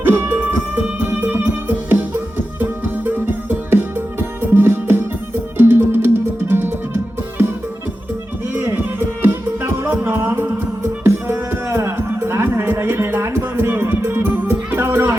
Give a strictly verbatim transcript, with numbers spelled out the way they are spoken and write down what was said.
นี่ เต้าลงหนอง เออหลานให้ละเฮ็ดให้หลานเบิ่งนี่ เต้าน้อย